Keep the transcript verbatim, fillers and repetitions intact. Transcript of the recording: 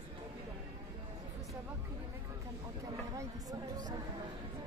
Il faut savoir que les mecs en, cam- en caméra, ils dessinent tout seuls.